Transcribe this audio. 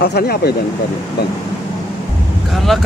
Alasannya apa ya, Bang, tadi, Bang? Karena.